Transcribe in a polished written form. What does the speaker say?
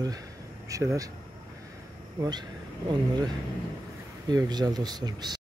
Bir şeyler var. Onları yiyor güzel dostlarımız.